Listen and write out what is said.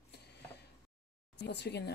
Let's begin.